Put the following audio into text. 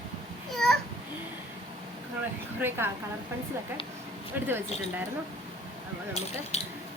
കുറേ കളർ പെൻസിലൊക്കെ എടുത്ത് വെച്ചിട്ടുണ്ടായിരുന്നു. അപ്പോൾ നമുക്ക്